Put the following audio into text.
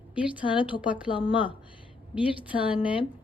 Bir tane topaklanma, bir tane.